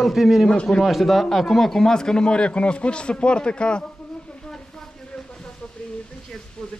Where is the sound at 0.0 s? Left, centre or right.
Centre; by 3.8 s left.